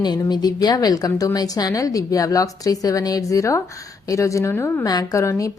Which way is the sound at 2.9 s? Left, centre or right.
Left.